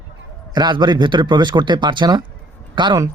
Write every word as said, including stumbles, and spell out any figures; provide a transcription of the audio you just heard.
রাজবাড়ির ভেতরে প্রবেশ করতে পারছে না, কারণ।